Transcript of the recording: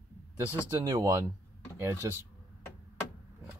This is the new one, and it just,